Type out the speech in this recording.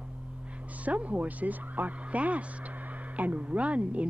Some horses are fast and run in